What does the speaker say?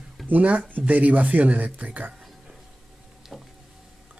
Una derivación eléctrica.